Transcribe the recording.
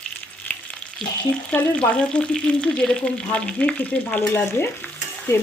শীতকালের বাঁধাকপি কিন্তু যেরকম ভাত দিয়ে খেতে ভালো লাগে,